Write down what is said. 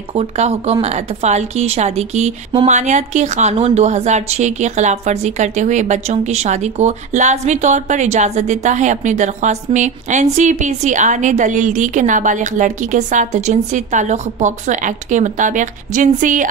Court का हुक्म अतफाल की शादी की मुमानियत के कानून 2006 की खिलाफ वर्जी करते हुए बच्चों की शादी को लाजमी तौर पर इजाजत देता है। अपनी दरख्वास्त में NCPCR ने दलील दी कि नाबालिग लड़की के साथ जिनसी ताल्लुक पॉक्सो एक्ट के मुताबिक जिनसी